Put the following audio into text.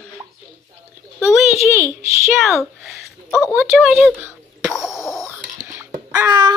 Luigi, shell. Oh, what do I do?